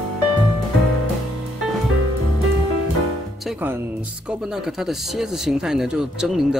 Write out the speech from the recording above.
这款 Scorponok 它的蝎子形态呢，就狰狞的。